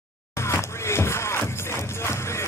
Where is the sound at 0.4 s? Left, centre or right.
Left.